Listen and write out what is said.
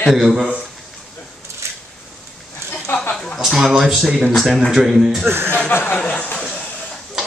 There you go, bro. That's my life savings down the drain there.